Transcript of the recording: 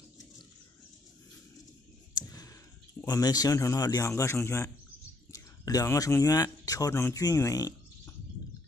我们形成了两个绳圈，两个绳圈调整均匀。